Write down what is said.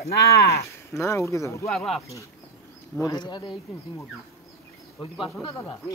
না না, উড়কে যাবে। মধু আরো আছে। মধু। এই কিন্তু মধু। ওই যে বাসন না দাদা।